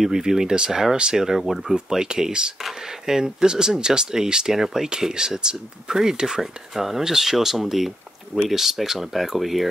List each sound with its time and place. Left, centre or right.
0.0 s speech: centre